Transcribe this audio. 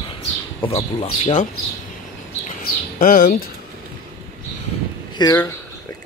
Of Abulafia. And here,